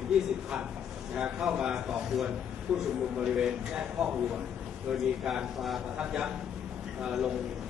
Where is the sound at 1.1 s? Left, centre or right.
Centre.